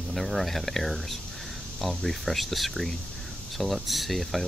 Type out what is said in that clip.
Whenever I have errors, I'll refresh the screen. So let's see if I